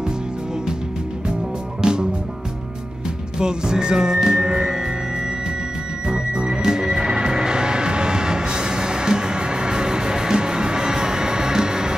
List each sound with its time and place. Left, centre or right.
1.8 s music: centre
3.3 s music: centre
6.0 s music: centre